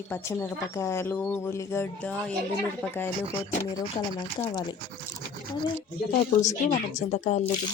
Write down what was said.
పచ్చిమిరపకాయలు, ఉల్లిగడ్డ, ఎండుమిరపకాయలు, కొత్తిమీర, కలమాకు కావాలి. అదే చింతకాయ పులుసుకి మనకు చింతకాయలు.